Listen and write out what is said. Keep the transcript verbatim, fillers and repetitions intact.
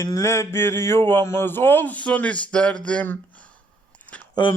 Bir yuvamız olsun isterdim.